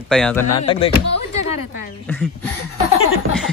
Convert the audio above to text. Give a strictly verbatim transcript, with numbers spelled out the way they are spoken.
यहाँ से नाटक देख। बहुत जगह रहता है।